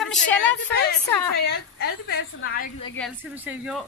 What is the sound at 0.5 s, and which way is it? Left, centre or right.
A woman's voice, left.